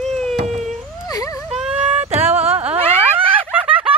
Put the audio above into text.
Ah, tanawa oh. Ah.